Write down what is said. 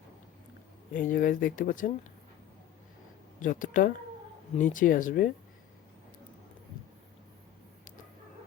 এই যে গাইজ দেখতে পাচ্ছেন, যতটা নিচে আসবে।